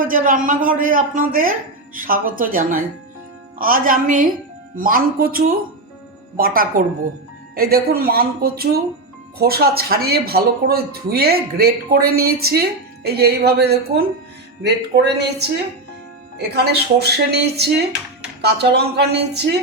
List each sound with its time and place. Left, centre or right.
0.0 s a man's voice: right